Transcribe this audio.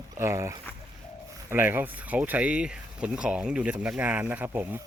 อะไรเขาใช้ขนของอยู่ในสำนักงานนะครับผม